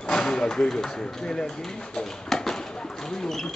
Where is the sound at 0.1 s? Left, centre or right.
Centre.